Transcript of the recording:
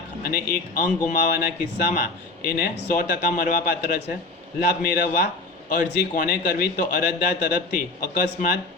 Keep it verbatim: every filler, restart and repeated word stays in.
અને એક અંગ ગુમાવવાના કિસ્સામાં એને સો ટકા મળવાપાત્ર છે. લાભ મેળવવા અરજી કોને કરવી? તો અરજદાર તરફથી અકસ્માત.